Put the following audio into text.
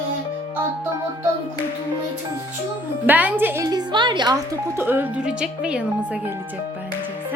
Ahtapottan kurtulmaya çalışıyor mu? Bence Eliz var ya, ahtapotu öldürecek ve yanımıza gelecek bence.